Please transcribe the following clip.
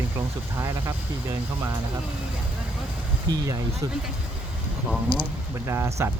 เป็นกรงสุดท้ายแล้วครับที่เดินเข้ามานะครับ ที่ใหญ่สุด ของบรรดาสัตว์